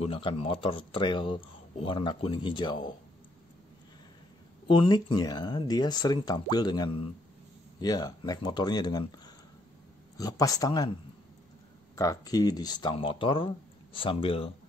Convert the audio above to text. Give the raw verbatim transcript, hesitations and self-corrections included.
Menggunakan motor trail warna kuning hijau. Uniknya, dia sering tampil dengan, ya, naik motornya dengan lepas tangan, kaki di stang motor sambil.